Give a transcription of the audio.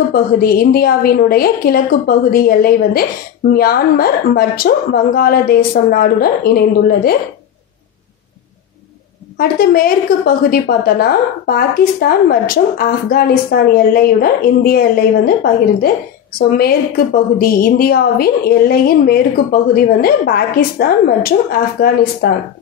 பகுதி, இந்தியாவினுடைய கிழக்கு பகுதி எல்லை வந்து மியான்மர் மற்றும் வங்காளதேசம் நாடுடன் இணைந்துள்ளது. அடுத்து மேற்கு பகுதி பார்த்தோன்னா பாகிஸ்தான் மற்றும் ஆப்கானிஸ்தான் எல்லையுடன் இந்திய எல்லை வந்து பகிர்ந்து. ஸோ மேற்கு பகுதி, இந்தியாவின் எல்லையின் மேற்கு பகுதி வந்து பாகிஸ்தான் மற்றும் ஆப்கானிஸ்தான்.